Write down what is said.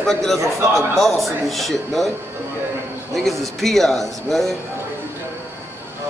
Respected as a fucking boss in this shit, man. Niggas is PIs, man.